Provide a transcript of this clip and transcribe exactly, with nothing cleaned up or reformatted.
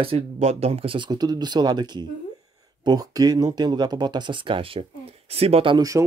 Aí você bota, dorme com essas coisas tudo do seu lado aqui. Uhum. Porque não tem lugar pra botar essas caixas. É. Se botar no chão,